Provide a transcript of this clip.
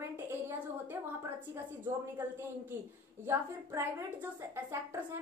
Area जो होते हैं वहां पर अच्छी खासी जॉब निकलती है इनकी, या फिर प्राइवेट जो सेक्टर्स हैं।